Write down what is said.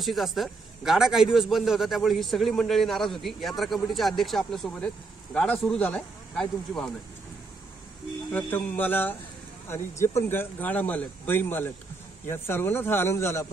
असतं. गाडा काही दिवस बंद होता, त्यामुळे ही सगळी मंडळी नाराज होती. यात्रा कमिटीचे अध्यक्ष आपल्या सोबत आहेत. गाडा सुरू झालाय, काय तुमची भावना आहे? प्रथम मला आणि जे पण गाडा मालक, बैल मालक या सर्वांनाच हा आनंद झाला.